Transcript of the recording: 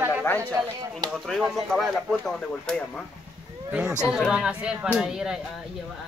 La lancha. Y nosotros íbamos a acabar de la punta donde golpea más. ¿Cómo van a hacer para ir a llevar?